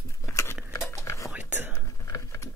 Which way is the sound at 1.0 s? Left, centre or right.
Left.